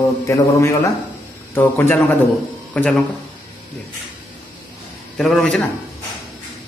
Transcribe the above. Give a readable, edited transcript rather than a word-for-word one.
ତେଲ ଗରମ ହେଇଗଲା, ତ କଞ୍ଚା ଲଙ୍କା ଦେବ, କଞ୍ଚା ଲଙ୍କା। ତେଲ ଗରମ ହେଇଛି ନା?